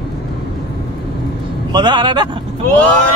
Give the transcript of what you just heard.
मजा आ रहा था।